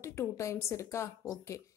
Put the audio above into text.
2 times இருக்கா? Okay.